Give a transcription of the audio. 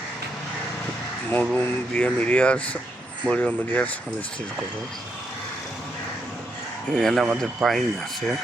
মরহুম বিএম ইলিয়াস, মরিয়ম ইলিয়াস স্বামী স্ত্রীর কবর। এখানে আমাদের পাইন আছে।